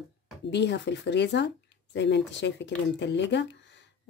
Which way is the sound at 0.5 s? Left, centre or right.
Left.